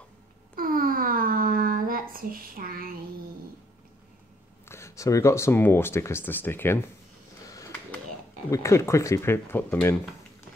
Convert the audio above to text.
Ah, that's a shame. So we've got some more stickers to stick in. Yeah. We could quickly put them in.